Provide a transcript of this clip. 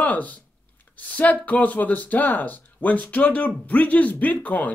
Set course for the stars when Strodl bridges Bitcoin.